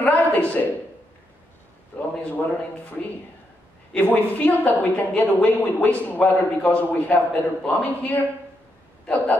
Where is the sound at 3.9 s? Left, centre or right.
Left.